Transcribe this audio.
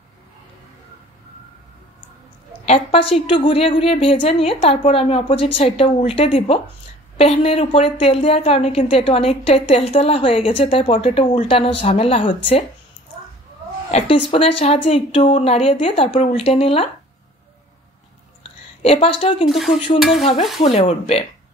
এক পাশে একটু ঘুরিয়ে ঘুরিয়ে ভেজে নিয়ে তারপর আমি অপোজিট সাইডটা উল্টে দিব। প্যানের উপরে তেল দেওয়ার কারণে কিন্তু এটা অনেকটাই তেলতেলা হয়ে গেছে, তাই পরোটাটা উল্টানো ঝামেলা হচ্ছে। একটা স্পুনের সাহায্যে একটু নাড়িয়ে দিয়ে তারপর উল্টে নিলাম। এ পাশটাও কিন্তু খুব সুন্দরভাবে ফুলে উঠবে।